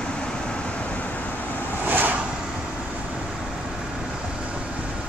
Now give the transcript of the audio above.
(no speech)